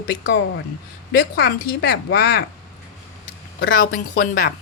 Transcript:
ไปก่อน ด้วยความที่แบบว่า เราเป็นคนแบบ